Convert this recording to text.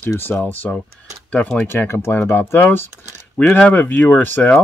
Do sell, so definitely can't complain about those. We did have a viewer sale.